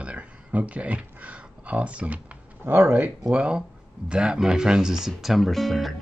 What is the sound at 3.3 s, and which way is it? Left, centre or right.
Speech, right.